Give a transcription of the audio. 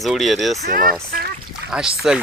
জড়িয়ে দিয়েছে মাছ। আসছে।